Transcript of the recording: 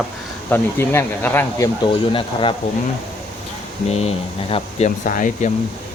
ตอนนี้ทีมงานก็กำลังเตรียมตัวอยู่นะครับผม นี่นะครับ เตรียมสายเตรียม